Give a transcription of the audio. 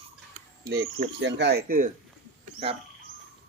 เลขธูปเสี่ยงทายคือครับ